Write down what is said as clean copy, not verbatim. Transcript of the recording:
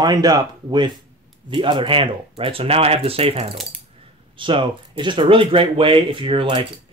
Wind up with the other handle, right? So now I have the safe handle. So it's just a really great way if you're like